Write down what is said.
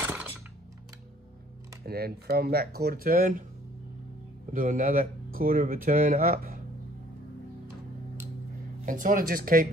And then from that quarter turn, we'll do another quarter of a turn up. And sort of just keep